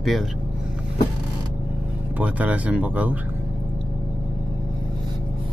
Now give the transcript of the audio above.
Piedra. Pues está la desembocadura.